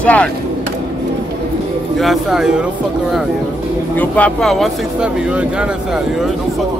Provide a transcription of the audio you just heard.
Sorry. Yo, outside, yo, don't fuck around, yo. Yo, Papa, 167, you're in Ghana side, yo, don't fuck around.